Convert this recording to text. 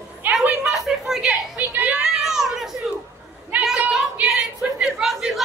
And we mustn't forget, we got elders too. Now don't get it twisted, bros. We